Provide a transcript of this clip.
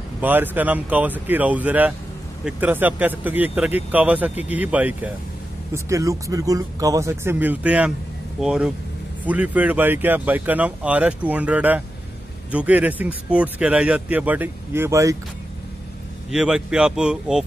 बाहर इसका नाम कावासाकी राउजर है। एक तरह से आप कह सकते हो कि एक तरह की कावासाकी की ही बाइक है। उसके लुक्स बिल्कुल कावासाकी से मिलते हैं और fully fade bike है। बाइक का नाम RS 200 है, जो कि रेसिंग स्पोर्ट्स कहलाई जाती है। बट ये बाइक पे आप ऑफ